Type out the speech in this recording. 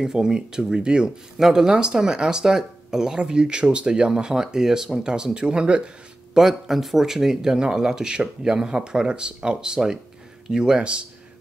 For me to review. Now, the last time I asked that, a lot of you chose the Yamaha AS1200, but unfortunately, they're not allowed to ship Yamaha products outside US.